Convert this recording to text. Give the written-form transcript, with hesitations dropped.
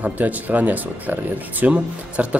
Хамтын ажиллагааны асуудлаар ярилцсан юм. Цар.